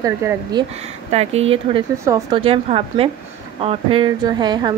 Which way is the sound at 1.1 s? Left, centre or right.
Right.